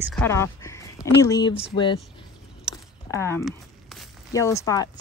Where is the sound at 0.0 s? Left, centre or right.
Centre.